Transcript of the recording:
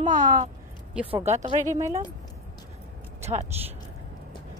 Mom, you forgot already, my love? Touch.